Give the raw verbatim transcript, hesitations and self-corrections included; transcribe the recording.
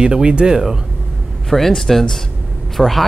That we do. For instance, for high